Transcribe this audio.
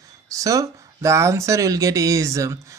So the answer you will get is